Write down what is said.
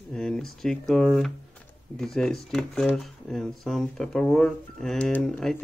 And sticker, DJI sticker, and some paperwork, and I